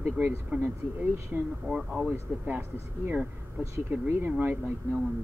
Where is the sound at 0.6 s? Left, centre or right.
Right.